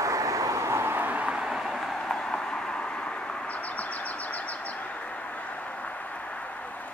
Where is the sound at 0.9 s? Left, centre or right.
Right.